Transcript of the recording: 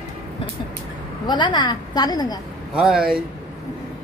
बोला ना, चालेल ना का? हाय.